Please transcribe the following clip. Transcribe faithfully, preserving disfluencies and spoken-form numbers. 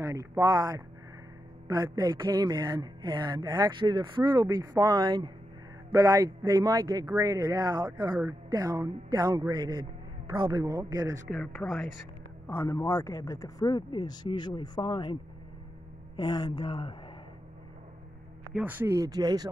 ninety-five, but they came in, and actually the fruit will be fine, but I they might get graded out or down downgraded. Probably won't get as good a price on the market, but the fruit is usually fine. And uh, you'll see adjacent.